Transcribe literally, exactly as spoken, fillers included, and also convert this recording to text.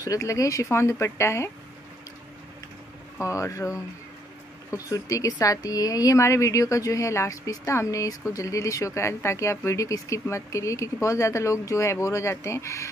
खूबसूरत लगे। शिफॉन दुपट्टा है और खूबसूरती के साथ ये है। ये हमारे वीडियो का जो है लास्ट पीस था, हमने इसको जल्दी जल्दी शो करा ताकि आप वीडियो को स्किप मत करिए, क्योंकि बहुत ज़्यादा लोग जो है बोर हो जाते हैं।